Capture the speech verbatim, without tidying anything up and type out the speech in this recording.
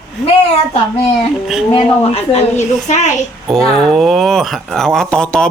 แม่จ้ะแม่ แม่น้องมิกเซอร์ อันนี้ลูกชาย โอ้ เอาเอาต่อต่อ